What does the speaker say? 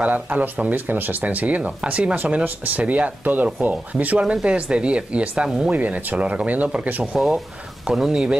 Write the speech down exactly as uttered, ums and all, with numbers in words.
A los zombies que nos estén siguiendo. Así más o menos sería todo el juego. Visualmente es de diez y está muy bien hecho, lo recomiendo porque es un juego con un nivel